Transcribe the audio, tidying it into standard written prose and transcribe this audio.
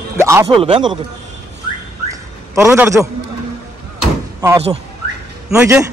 ഹാഫേ ഉള്ളൂ, വേഗം തുറക്ക്. തുറന്നിട്ട് അടച്ചോ. ആ അടച്ചോ. നോക്കിയേ.